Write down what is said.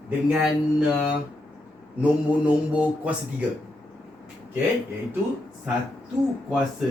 Dengan nombor-nombor kuasa 3. Okey, iaitu 1 kuasa.